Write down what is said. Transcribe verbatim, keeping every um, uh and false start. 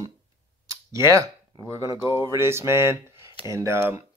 Yeah, we're gonna go over this, man. And um,